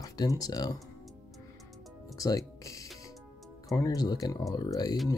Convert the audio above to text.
Often, so looks like corner's looking all right.